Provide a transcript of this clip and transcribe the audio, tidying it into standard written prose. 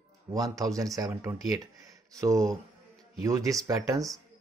1728. So use these patterns.